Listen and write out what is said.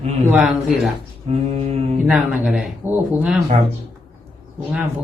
คือว่าจั่งซี้ล่ะ อีนางนั่นก็ได้ โอ้ ผู้งาม ครับ ผู้งาม ผู้